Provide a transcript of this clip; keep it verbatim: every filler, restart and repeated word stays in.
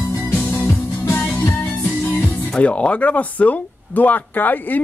Aí, ó, ó a gravação do Akai.